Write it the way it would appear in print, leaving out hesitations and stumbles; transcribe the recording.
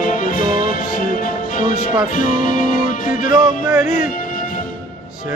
Την όψη του σπαθιού την τρομερή.